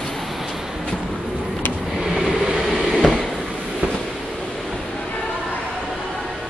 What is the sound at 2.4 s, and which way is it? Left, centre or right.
Vehicle, centre.